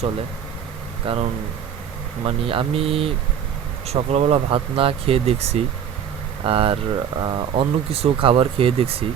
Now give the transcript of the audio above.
চলে। কারণ মানে আমি সকালবেলা ভাত না খেয়ে দেখছি, আর অন্য কিছু খাবার খেয়ে দেখছি।